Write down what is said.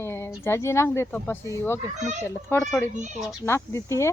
જાજી નાખ દે તો પછી ઓકે મૂકે, એટલે થોડી થોડી નાખ દીધી હે.